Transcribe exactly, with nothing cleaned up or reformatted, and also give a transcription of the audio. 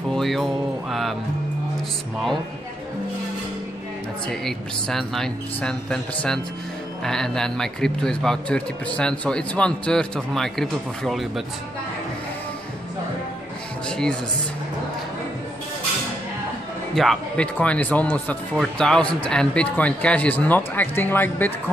Portfolio um, small, let's say eight percent, nine percent, ten percent, and then my crypto is about thirty percent, so it's one third of my crypto portfolio, but Jesus. Yeah, Bitcoin is almost at four thousand and Bitcoin Cash is not acting like Bitcoin.